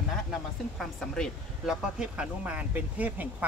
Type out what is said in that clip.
นะนำมาซึ่งความสำเร็จ แล้วก็เทพหนุมานเป็นเทพแห่งความ